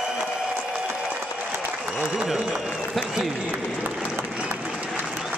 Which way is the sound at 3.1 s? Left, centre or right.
Centre.